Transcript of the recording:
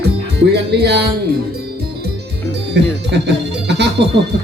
คุยกันหรือยัง อ้าว